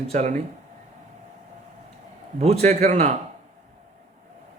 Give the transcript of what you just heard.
భూసేకరణ.